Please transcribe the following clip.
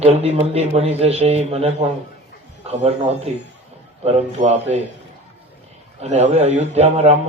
જલ્દી મંદિર બની જશે એ મને પણ ખબર નહોતી, પરંતુ આપે અને હવે અયોધ્યામાં રામ.